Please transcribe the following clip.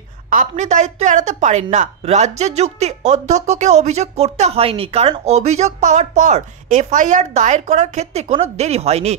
আপনি দায়িত্ব এড়াতে পারেন না। রাজ্যের যুক্তি, অধ্যক্ষকে অভিযোগ করতে হয়নি, কারণ অভিযোগ পাওয়ার পর এফআইআর দায়ের করার ক্ষেত্রে কোনো দেরি হয়নি।